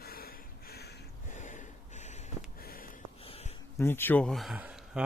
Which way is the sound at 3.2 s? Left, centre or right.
Left.